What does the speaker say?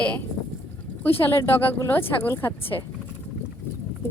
কুশালের ডগাগুলো ছাগল খাচ্ছে।